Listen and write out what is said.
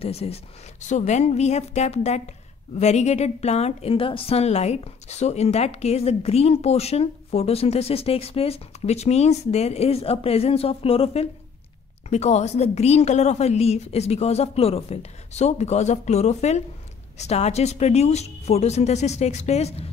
So when we have kept that variegated plant in the sunlight, so in that case the green portion photosynthesis takes place, which means there is a presence of chlorophyll, because the green color of a leaf is because of chlorophyll. So because of chlorophyll, starch is produced, photosynthesis takes place.